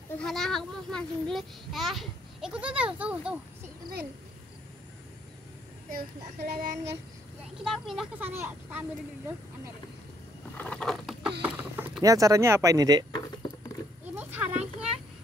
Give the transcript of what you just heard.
Ke sana aku mau mancing dulu ya. Ikutin tuh, tuh, tuh, ikutin. Tuh, nggak kelihatan guys. Ya, kita pindah ke sana ya. Kita ambil dulu ember. Ini acaranya apa ini, Dek? Ini caranya.